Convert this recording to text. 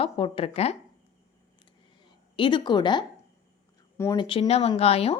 போட்டிருக்கேன். இது கூட 3 சின்ன வெங்காயம்,